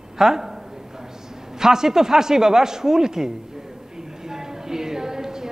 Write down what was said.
হ্যাঁ, ফাঁসি তো ফাঁসি বাবা, শুল কি?